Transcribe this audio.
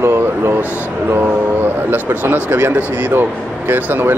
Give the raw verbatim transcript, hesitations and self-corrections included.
Los, los, las personas que habían decidido que esta novela